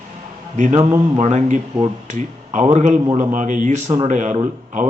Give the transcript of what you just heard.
தினமும் வணங்கி போற்றி அவர்கள் மூலமாக ஈசனுடைய அருள்.